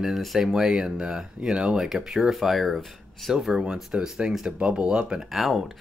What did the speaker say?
And in the same way, in like a purifier of silver wants those things to bubble up and out.